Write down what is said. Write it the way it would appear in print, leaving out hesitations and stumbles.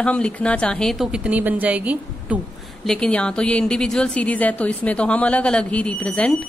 हम लिखना चाहें तो कितनी बन जाएगी, 2। लेकिन यहाँ तो ये इंडिविजुअल सीरीज है तो इसमें तो हम अलग अलग ही रिप्रेजेंट।